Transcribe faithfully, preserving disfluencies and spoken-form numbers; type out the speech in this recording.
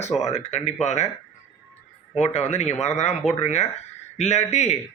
So அதுக்கு கண்டிப்பாக ஓட்டை வந்து நீங்கள் மறந்துடாமல் போட்டுருங்க. இல்லாட்டி.